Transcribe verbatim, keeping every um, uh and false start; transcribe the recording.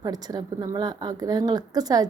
പടച്ച റബ്ബ് നമ്മളെ ആഗ്രഹങ്ങളൊക്കെ സാധിച്ചു.